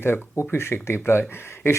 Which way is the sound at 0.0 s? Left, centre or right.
Left.